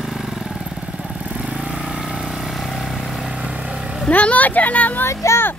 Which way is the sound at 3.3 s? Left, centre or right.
Right.